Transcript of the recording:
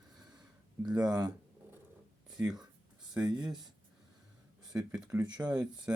Для цих все є, все підключається.